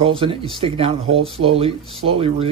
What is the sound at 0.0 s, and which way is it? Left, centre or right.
Speech, centre.